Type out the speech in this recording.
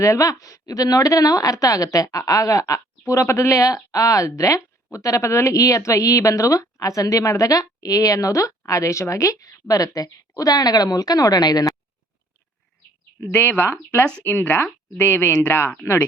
ಅಲ್ವಾ? ಇದನ್ನು ನೋಡಿದರೆ ನಾವು ಅರ್ಥ ಆಗುತ್ತೆ. ಆಗ ಪೂರ್ವ ಪದದಲ್ಲಿ ಅ ಇದ್ದರೆ ಉತ್ತರ ಪದದಲ್ಲಿ ಇ ಅಥವಾ ಈ ಬಂದರೂ ಆ ಸಂಧಿ ಮಾಡಿದಾಗ ಎ ಅನ್ನೋದು ಆದೇಶವಾಗಿ ಬರುತ್ತೆ. ಉದಾಹರಣೆಗಳ ಮೂಲಕ ನೋಡೋಣ ಇದನ್ನು. ದೇವ ಪ್ಲಸ್ ಇಂದ್ರ, ದೇವೇಂದ್ರ. ನೋಡಿ.